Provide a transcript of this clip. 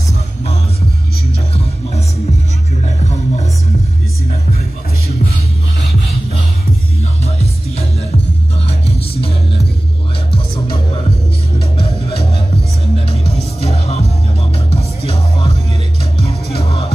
Sarkmaz. Düşünce kalkmalısın, şükürle kalmalısın. Desin hep kalp atışın. Allah Allah. Günahla estiyenler, daha gençsin derler. Bu hayat basamakları, merdivenler. Senden bir istirham, devamlı istiğfar gereken irtibat.